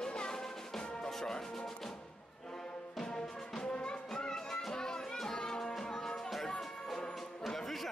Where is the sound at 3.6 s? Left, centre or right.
Left.